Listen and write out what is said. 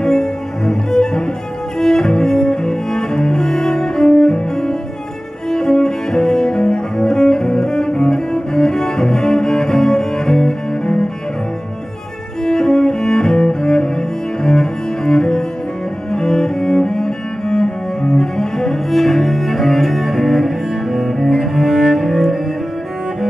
(no speech)